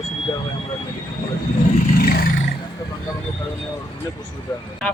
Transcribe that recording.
অসুবিধা হয় আমরা মেডিকেল কলেজে। রাস্তা ভাঙ্গা ভাঙ্গির কারণে অনেক অসুবিধা হয়।